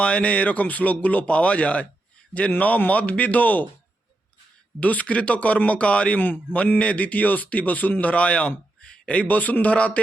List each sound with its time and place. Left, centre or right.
0.0 s speech: left
4.8 s speech: left
6.1 s speech: left